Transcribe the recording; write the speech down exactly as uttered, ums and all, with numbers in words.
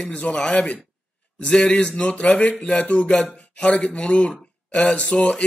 Temples ومعابد. There is no traffic، لا توجد حركة مرور. Uh, so.